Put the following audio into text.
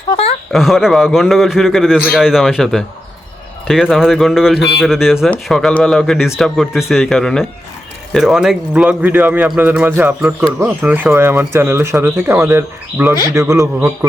ওরে বাবা, গন্ডগোল শুরু করে দিয়েছে গাইজ আমার সাথে। ঠিক আছে, আমাদের গন্ডগোল শুরু করে দিয়েছে। সকালবেলা ওকে ডিস্টার্ব করতেছি এই কারণে। এর অনেক ব্লগ ভিডিও আমি আপনাদের মাঝে আপলোড করব, আপনারা সবাই আমার চ্যানেলের সাথে থেকে আমাদের ব্লগ ভিডিওগুলো উপভোগ করুন।